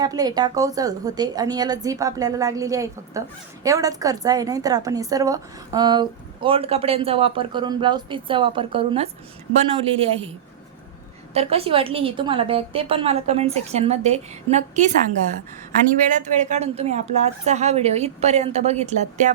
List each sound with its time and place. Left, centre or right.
0.0 s a woman's voice: centre
11.3 s a woman's voice: right
16.0 s a woman's voice: right